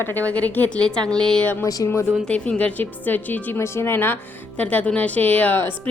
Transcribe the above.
बटाटे वगैरे घेतले चांगले मशीनमधून. ते फिंगर चिप्सची जी मशीन आहे ना, तर त्यातून असे.